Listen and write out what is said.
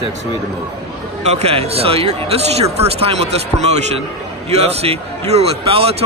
Swedeborg. Okay, so this is your first time with this promotion, UFC. Yep. You were with Bellator.